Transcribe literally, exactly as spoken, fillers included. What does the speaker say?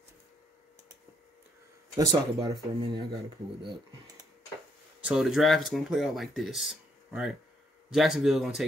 Let's talk about it for a minute. I gotta pull it up. So the draft is gonna play out like this, right? Jacksonville gonna take